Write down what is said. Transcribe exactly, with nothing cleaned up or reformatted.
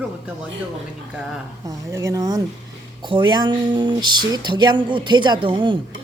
부터 먼저 먹으니까. 아, 여기는 고양시 덕양구 대자동.